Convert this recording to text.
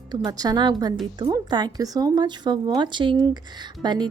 ತುಂಬ ಚೆನ್ನಾಗಿ ಬಂದಿತ್ತು. Thank you so much for watching. ಬನ್ನಿ.